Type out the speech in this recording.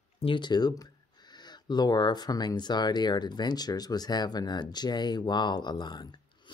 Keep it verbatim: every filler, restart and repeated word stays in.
YouTube, Laura from Anxiety Art Adventures was having a J Wall along.